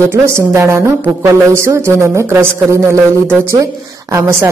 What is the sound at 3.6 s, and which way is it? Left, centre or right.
Speech, right.